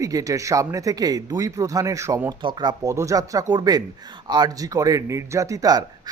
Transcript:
গেটের সামনে থেকে দুই প্রধানের সমর্থকরা পদযাত্রা করবেন আরজিকরের নির্যাতিতার।